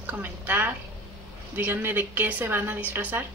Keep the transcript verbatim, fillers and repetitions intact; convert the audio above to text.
Comentar. Díganme de qué se van a disfrazar.